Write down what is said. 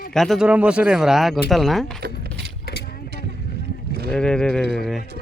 ఎంత దూరం పోస్తురేమరా గుంతలనా? రే రే రే రే రే రే.